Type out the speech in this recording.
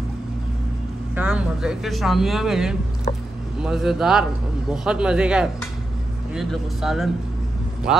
क्या मज़े के शामिया में, मज़ेदार, बहुत मज़े का है। ये देखो सालन।